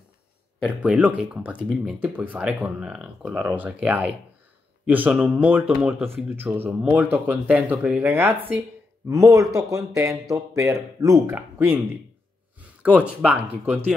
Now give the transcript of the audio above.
Per quello che compatibilmente puoi fare con la rosa che hai. Io sono molto molto fiducioso, molto contento per i ragazzi, molto contento per Luca. Quindi, coach Banchi, continua.